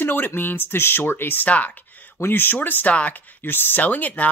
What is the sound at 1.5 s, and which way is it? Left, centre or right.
Speech, left.